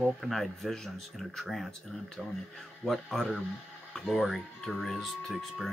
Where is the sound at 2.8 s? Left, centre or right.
Centre.